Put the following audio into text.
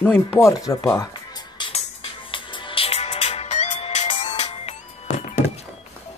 Não importa, pá.